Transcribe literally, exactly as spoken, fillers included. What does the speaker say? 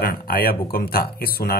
आया भूकंप था, ये सुनामी।